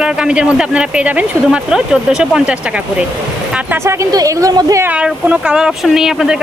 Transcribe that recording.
কামিজের মধ্যে আপনারা পেয়ে যাবেন শুধুমাত্র 1450 টাকা করে। আর তাছাড়া কিন্তু এগুলোর মধ্যে আর কোনো কালার অপশন নেই আপনাদের।